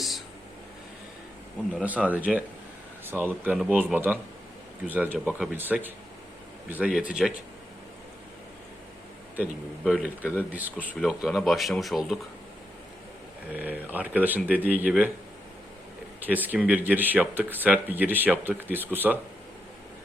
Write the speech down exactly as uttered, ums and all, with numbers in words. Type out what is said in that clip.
Bunlara sadece sağlıklarını bozmadan güzelce bakabilsek bize yetecek. Dediğim gibi böylelikle de diskus vloglarına başlamış olduk. Ee, arkadaşın dediği gibi keskin bir giriş yaptık, sert bir giriş yaptık diskusa.